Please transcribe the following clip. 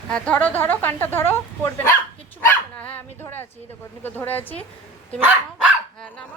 হ্যাঁ ধরো ধরো, কানটা ধরো, পড়বে না, কিচ্ছু পড়বে না। হ্যাঁ আমি ধরে আছি, দেখো ধরে আছি, তুমি নামাও। হ্যাঁ নামাও।